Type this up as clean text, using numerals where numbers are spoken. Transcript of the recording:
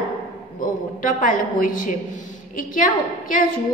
ટપાલ હોય છે. એ ક્યાં ક્યાં?